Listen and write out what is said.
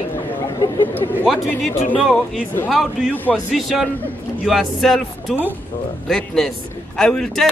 What we need to know is how do you position yourself to greatness. I will tell.